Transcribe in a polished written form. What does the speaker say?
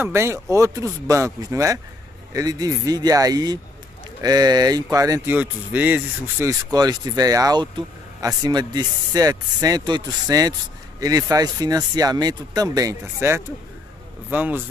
Também outros bancos, não é? Ele divide aí em 48 vezes, se o seu score estiver alto, acima de 700, 800, ele faz financiamento também, tá certo? Vamos.